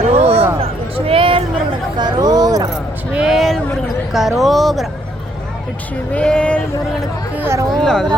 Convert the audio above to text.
அரோகரா. வெற்றிவேல் முருகனுக்கு அரோகரா. வெற்றிவேல் முருகனுக்கு அரோகரா. வெற்றிவேல் முருகனுக்கு அரோகரா.